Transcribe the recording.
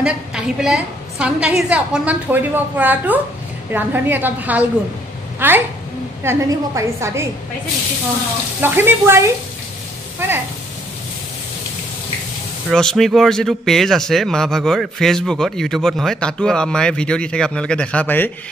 মানে কাঢ়ি পেলাই চান কাঢ়ি যে অকণমান থৈ দিব পৰাটো ৰান্ধনী এটা ভাল গুণ। আই ৰান্ধনী হ'ব পাৰিছা দেই, লখিমী বোৱাৰী হয় নাই? ৰশ্মি কোঁৱৰ যিটো পেজ আছে মা ভাগৰ ফেচবুকত, ইউটিউবত নহয়, তাতো মায়ে ভিডিঅ' দি থাকে, আপোনালোকে দেখা পায়।